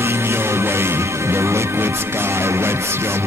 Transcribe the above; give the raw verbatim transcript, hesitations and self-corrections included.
Your way, the liquid sky wets your.